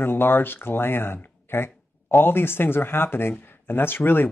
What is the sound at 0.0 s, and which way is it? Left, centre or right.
Speech, left.